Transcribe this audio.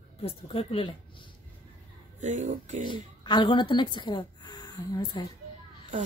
Pues tú calcúlale. Digo que... Algo no tan exagerado. Ay, vamos a ver.